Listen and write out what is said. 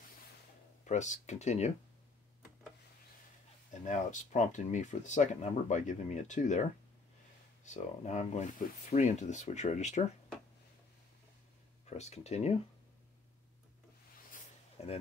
Press continue. And now it's prompting me for the second number by giving me a 2 there. So now I'm going to put 3 into the switch register. Press continue. And then